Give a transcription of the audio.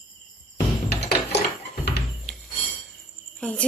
এই যে।